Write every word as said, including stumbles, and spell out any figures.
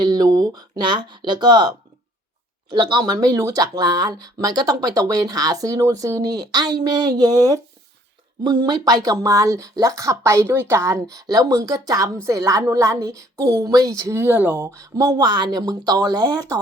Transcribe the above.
นรู้นะ แล้วก็ แล้วก็มันไม่รู้จักร้าน มันก็ต้องไปตระเวนหาซื้อนู่นซื้อนี่ ไอ้แม่เย็ด มึงไม่ไปกับมัน แล้วขับไปด้วยกัน แล้วมึงก็จำเสร็จร้านนู้นร้านนี้ กูไม่เชื่อหรอก เมื่อวานเนี่ยมึงตอแหลตอ